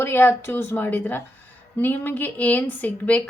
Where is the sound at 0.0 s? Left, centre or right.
Left.